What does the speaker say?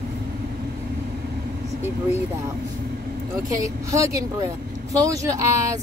We breathe out. Okay, hugging breath. Close your eyes.